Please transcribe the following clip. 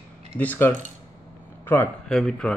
This car, truck, heavy truck.